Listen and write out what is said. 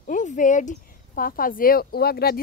Um verde para fazer o agradecimento.